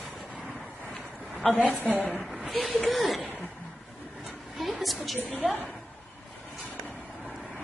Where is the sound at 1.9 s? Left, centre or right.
Centre.